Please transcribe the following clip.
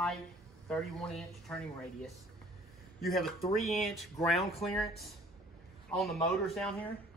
Tight 31-inch turning radius. You have a 3-inch ground clearance on the motors down here.